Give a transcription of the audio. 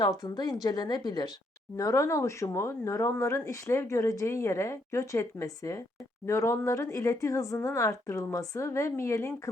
Altında incelenebilir. Nöron oluşumu, nöronların işlev göreceği yere göç etmesi, nöronların ileti hızının arttırılması ve miyelin.